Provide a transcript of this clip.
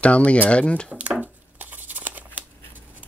Down the end.